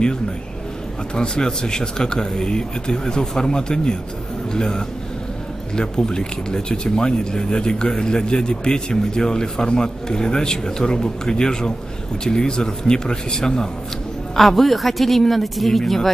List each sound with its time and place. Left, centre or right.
1.1 s speech: left
14.3 s a woman's voice: centre